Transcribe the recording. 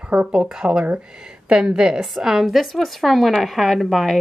Purple color than this. This was from when I had my